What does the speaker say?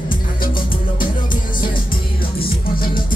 Ando con culo, pero pienso en ti. Lo que hicimos.